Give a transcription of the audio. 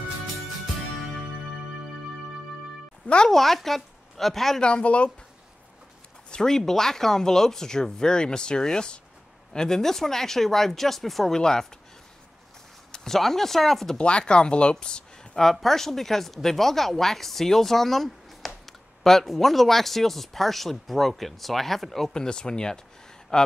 Not a lot. Got a padded envelope, three black envelopes, which are very mysterious. And then this one actually arrived just before we left. So I'm going to start off with the black envelopes, partially because they've all got wax seals on them, but one of the wax seals is partially broken, so I haven't opened this one yet.